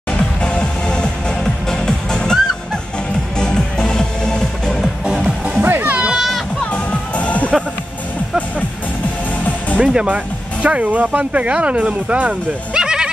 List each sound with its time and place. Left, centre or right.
0.4 s music: centre
5.0 s music: centre
5.6 s music: right
5.9 s children playing: right
6.7 s music: left
9.8 s speech: right
12.8 s goat: centre